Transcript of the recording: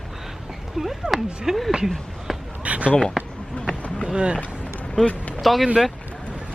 맨날 무슨 일이야. 잠깐만. 왜? 여기 딱인데?